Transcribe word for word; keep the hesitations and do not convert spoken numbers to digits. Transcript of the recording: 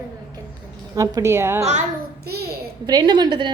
அப்படியா? பால் ஊற்றி. அப்புறம் என்ன பண்ணுறது?